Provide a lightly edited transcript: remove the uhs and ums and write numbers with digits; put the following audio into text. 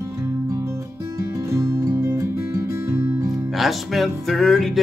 I spent 30